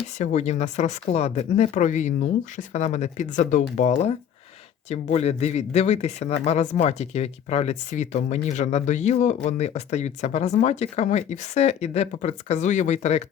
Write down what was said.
Сьогодні в нас розклади не про війну, щось вона мене підзадовбала. Тим більше дивитися на маразматиків, які правлять світом, мені вже надоїло, вони остаються маразматиками, і все йде по предсказуємій траєкторії.